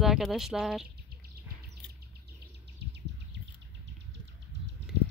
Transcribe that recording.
Arkadaşlar.